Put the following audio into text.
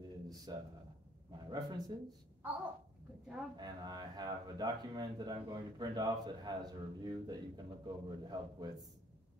Is my references. Oh, good job. And I have a document that I'm going to print off that has a review that you can look over to help with.